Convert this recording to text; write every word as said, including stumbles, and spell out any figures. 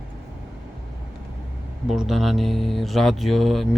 Buradan hani radyo,